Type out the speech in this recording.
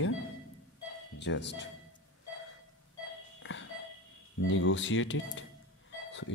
Just negotiate it. So.